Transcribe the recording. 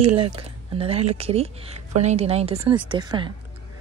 Hey, look, another Hello Kitty, $4.99. This one is different.